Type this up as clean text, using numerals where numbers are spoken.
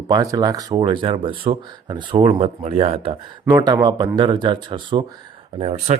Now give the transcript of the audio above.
5,16,216 મત મળ્યા હતા. નોટામાં 15,668.